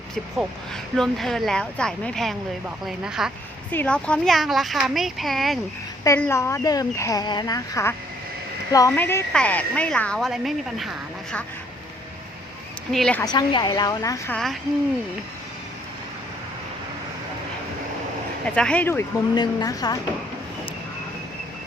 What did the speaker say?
16 รวมเทิร์นแล้วจ่ายไม่แพงเลยบอกเลยนะคะสี่ล้อพร้อมยางราคาไม่แพง เป็นล้อเดิมแท้นะคะ ล้อไม่ได้แตกไม่ร้าวอะไรไม่มีปัญหานะคะ นี่เลยค่ะช่างใหญ่แล้วนะคะนี่ แต่จะให้ดูอีกมุมนึงนะคะ